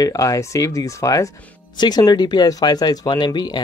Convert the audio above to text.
I save these files. 600 dpi file size 1 MB.